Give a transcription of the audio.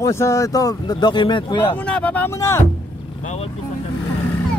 Sa ito, document, kuya. Baba mo na, baba mo na! Bawal po sa